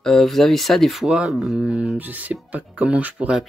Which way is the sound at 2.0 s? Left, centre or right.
Right.